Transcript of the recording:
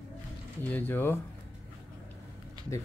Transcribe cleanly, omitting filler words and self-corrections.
ये जो।